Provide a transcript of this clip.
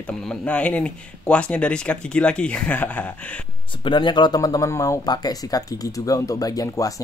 Teman-teman. Nah, ini nih kuasnya dari sikat gigi lagi. Sebenarnya kalau teman-teman mau pakai sikat gigi juga untuk bagian kuasnya.